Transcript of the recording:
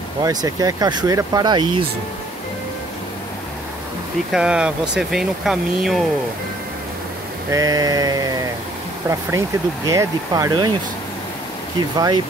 Ó, esse aqui é Cachoeira Paraíso. Fica, você vem no caminho pra frente do Guede Paranhos, que vai